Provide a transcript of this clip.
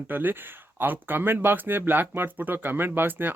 ಅಲ್ಲಿ ಆ comment ಬಾಕ್ಸ್ನೇ block ಮಾಡಿಸ್ಬಿಟ್ಟು comment ಬಾಕ್ಸ್ನೇ.